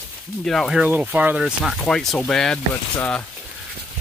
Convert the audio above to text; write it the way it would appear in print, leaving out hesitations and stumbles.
You can get out here a little farther, it's not quite so bad, but